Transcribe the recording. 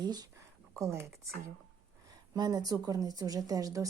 В колекцію. У мене цукорниць вже теж досить.